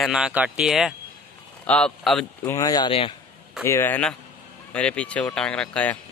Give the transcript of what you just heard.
ना काटी है। अब वहाँ जा रहे हैं, ये है ना मेरे पीछे वो टांग रखा है।